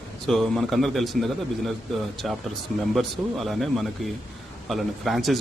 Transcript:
So మనకందరికి తెలిసిందే కదా, business chapters members, అలానే మనకి అలానే ఫ్రాంచైజ్.